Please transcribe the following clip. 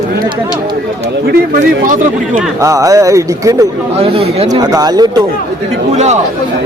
പിടി മതി മാത്രം പിടിക്കുള്ളൂ. ആ, ഇടിക്കണ്ട്, ആ കാലിലിട്ടു. ഇടിക്കൂല.